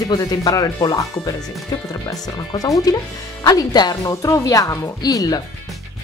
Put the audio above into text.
Potete imparare il polacco, per esempio, potrebbe essere una cosa utile. All'interno troviamo il